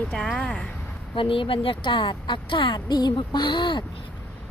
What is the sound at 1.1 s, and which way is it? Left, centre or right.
Speech, left.